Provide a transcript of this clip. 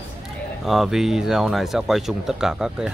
Video này sẽ quay chung tất cả các cái.